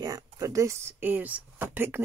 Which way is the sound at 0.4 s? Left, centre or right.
Right.